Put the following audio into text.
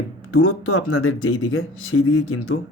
দূরত্ব আপনাদের যেই দিকে সেই দিকে কিন্তু।